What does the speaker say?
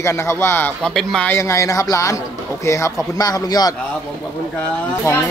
กันนะครับว่าความเป็นมายังไงนะครับร้านโอเคครับขอบคุณมากครับลุงยอด ครับผมขอบคุณครับ ของ